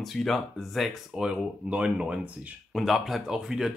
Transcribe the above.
Uns wieder 6,99 Euro. Und da bleibt auch wieder